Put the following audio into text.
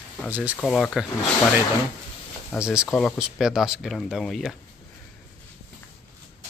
Às vezes coloca nos paredão, às vezes coloca os pedaços grandão aí, ó.